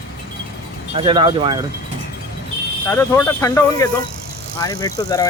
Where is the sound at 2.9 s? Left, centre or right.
Centre.